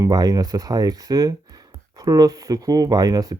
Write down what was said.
마이너스 4x 플러스 9 마이너스.